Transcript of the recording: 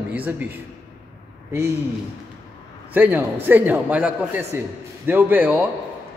Camisa, bicho. Ih, sei não, mas aconteceu. Deu BO.